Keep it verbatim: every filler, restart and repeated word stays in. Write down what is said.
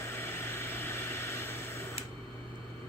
(no speech)